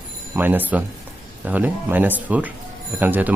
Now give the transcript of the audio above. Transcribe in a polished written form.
Minus one, তাহলে minus four, এখানে যেহেতু।